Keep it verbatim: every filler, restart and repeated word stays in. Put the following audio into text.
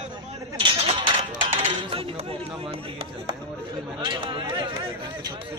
तो आप लोगों के सपनों को अपना मान के ये चल रहे हैं और इतनी मेहनत आप लोग भी पीछे कर रहे हैं, तो सबसे।